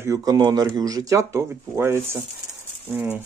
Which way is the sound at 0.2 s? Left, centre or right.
Right.